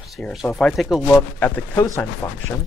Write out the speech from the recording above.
Here. So if I take a look at the cosine function,